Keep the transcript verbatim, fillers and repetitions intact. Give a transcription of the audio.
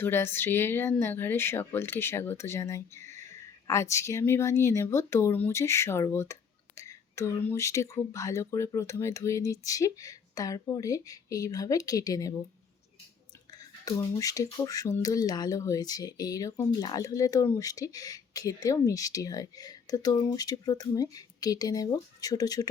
বন্ধুরা, শ্রেয়ের রান্নাঘরে সকলকে স্বাগত জানাই। আজকে আমি বানিয়ে নেব তরমুজের শরবত। তরমুজটি খুব ভালো করে প্রথমে ধুয়ে নিচ্ছি, তারপরে এইভাবে কেটে নেব। তরমুজটি খুব সুন্দর লালও হয়েছে। এই রকম লাল হলে তরমুজটি খেতেও মিষ্টি হয়। তো তরমুজটি প্রথমে কেটে নেব ছোট ছোট।